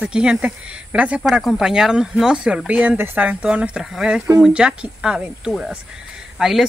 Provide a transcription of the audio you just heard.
Aquí, gente, gracias por acompañarnos. No se olviden de estar en todas nuestras redes como Jackie Aventuras. Ahí les